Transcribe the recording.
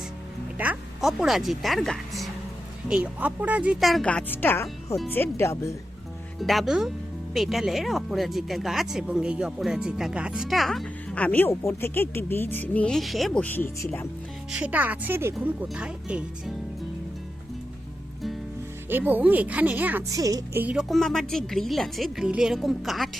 এটা অপরাজিতার গাছ। এই অপরাজিতার গাছটা হচ্ছে ডাবল ডাবল পেটালের অপরাজিতা গাছ, এবং এই অপরাজিতা গাছটা আমি ওপর থেকে একটি বীজ নিয়ে এসে বসিয়েছিলাম, সেটা আছে দেখুন কোথায়, এই যে। এবং এখানে আছে এইরকম আমার যে গ্রিল আছে, গ্রিলে এরকম কাঠ।